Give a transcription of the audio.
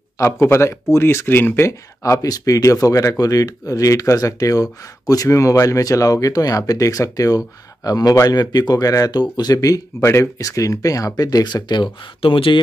आपको पता है पूरी स्क्रीन पे आप इस PDF वगैरह को रीड कर सकते हो। कुछ भी मोबाइल में चलाओगे तो यहाँ पे देख सकते हो। मोबाइल में पिक वगैरह है तो उसे भी बड़े स्क्रीन पे यहाँ पे देख सकते हो। तो मुझे ये